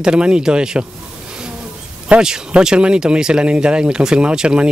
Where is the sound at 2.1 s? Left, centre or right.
Right.